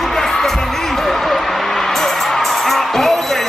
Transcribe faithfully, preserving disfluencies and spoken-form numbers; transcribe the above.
You best to believe it. I always.